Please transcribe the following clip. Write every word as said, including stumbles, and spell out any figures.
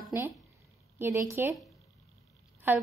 आपने। ये देखिए।